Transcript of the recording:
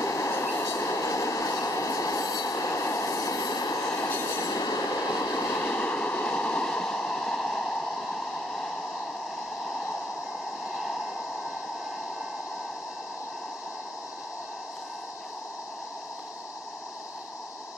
(no speech)